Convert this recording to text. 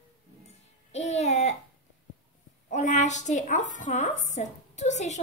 Et on l'a acheté en France. Tous ces choses.